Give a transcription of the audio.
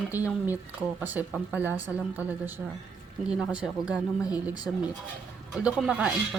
Yung meat ko kasi pampalasa lang talaga siya. Hindi na kasi ako gano'ng mahilig sa meat. Although kumakain pa.